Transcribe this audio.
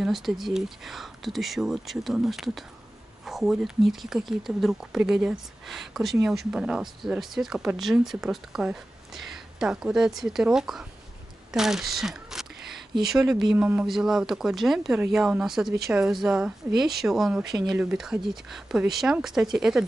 99. Тут еще вот что-то у нас тут входит. Нитки какие-то вдруг пригодятся. Короче, мне очень понравилась эта расцветка под джинсы. Просто кайф. Так, вот этот свитерок. Дальше. Еще любимому взяла вот такой джемпер. Я у нас отвечаю за вещи. Он вообще не любит ходить по вещам. Кстати, этот